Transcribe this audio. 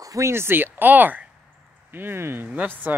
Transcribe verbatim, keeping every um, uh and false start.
Queens they are. Hmm, left side.